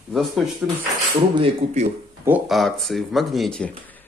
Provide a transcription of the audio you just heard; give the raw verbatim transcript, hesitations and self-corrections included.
За сто четырнадцать рублей купил по акции в Магните.